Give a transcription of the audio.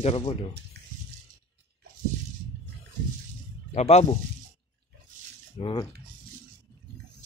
Darabod, oh. Lababo. Ah.